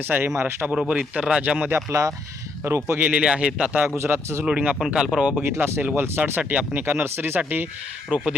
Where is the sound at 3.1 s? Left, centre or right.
Right.